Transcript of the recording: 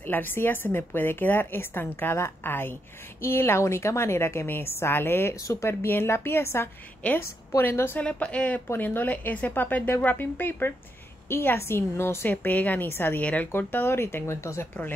La arcilla se me puede quedar estancada ahí. Y la única manera que me sale súper bien la pieza es poniéndole ese papel de wrapping paper, y así no se pega ni se adhiere al cortador y tengo entonces problemas.